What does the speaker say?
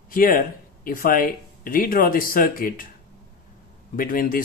Here, if I redraw this circuit between